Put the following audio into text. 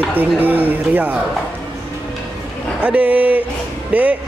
Tinggi Riau. Adik, Dek.